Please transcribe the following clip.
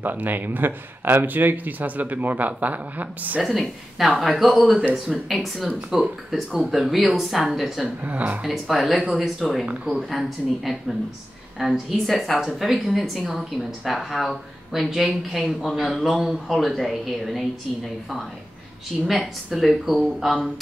But name. Do you know, could you tell us a little bit more about that, perhaps? Certainly. Now, I got all of this from an excellent book that's called The Real Sanditon, and it's by a local historian called Anthony Edmonds. And he sets out a very convincing argument about how when Jane came on a long holiday here in 1805, she met the local